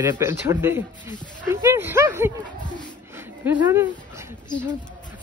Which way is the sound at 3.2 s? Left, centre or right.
Centre.